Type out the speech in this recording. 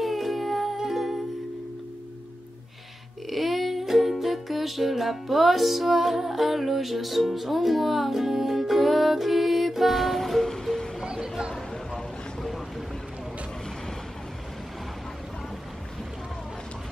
Et dès que je l'aperçois, alors je sens en moi mon cœur qui bat.